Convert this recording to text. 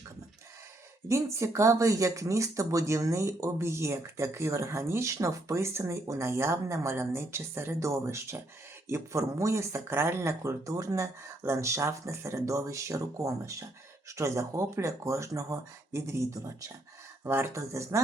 Він цікавий як містобудівний об'єкт, який органічно вписаний у наявне мальовниче середовище і формує сакральне культурне ландшафтне середовище Рукомиша, що захоплює кожного відвідувача. Варто зазначити,